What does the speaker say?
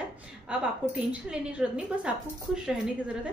अब आपको टेंशन लेने की जरूरत नहीं, बस आपको खुश रहने की जरूरत है।